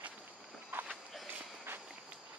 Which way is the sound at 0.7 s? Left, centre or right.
Right.